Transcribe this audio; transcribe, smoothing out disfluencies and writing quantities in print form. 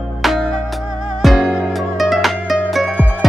(no speech)